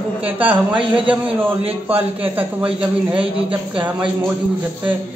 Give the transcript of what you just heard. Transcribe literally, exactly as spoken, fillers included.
वो कहता है हमारी है ज़मीन और लेखपाल कहता तुम्हारी ज़मीन है ही नहीं, जबकि हमारी मौजूद है।